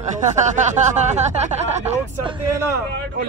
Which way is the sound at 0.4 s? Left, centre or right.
Right.